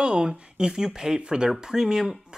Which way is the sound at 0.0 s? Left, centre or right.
Right.